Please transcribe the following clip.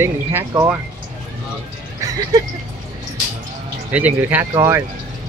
Để người khác coi. Để cho người khác coi.